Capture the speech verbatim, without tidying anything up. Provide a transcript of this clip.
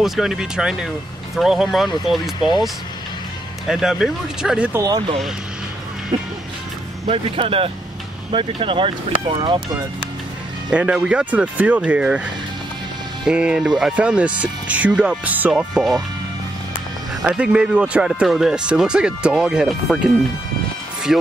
Was going to be trying to throw a home run with all these balls, and uh, maybe we could try to hit the lawnmower. Might be kind of, might be kind of hard. It's pretty far off, but. And uh, we got to the field here, and I found this chewed up softball. I think maybe we'll try to throw this. It looks like a dog had a freaking field.